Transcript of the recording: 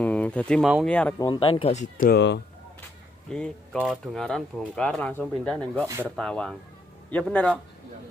Jadi mau ki arep konten gak sida. Iki Kedungaran bongkar langsung pindah ning ngok Bertawang. Ya bener oh?